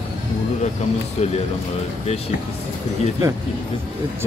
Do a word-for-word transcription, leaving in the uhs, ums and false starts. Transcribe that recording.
Uğurlu rakamımızı söyleyelim. beş iki sıfır yedi.